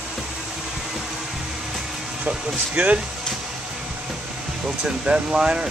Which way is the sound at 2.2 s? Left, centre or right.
Right.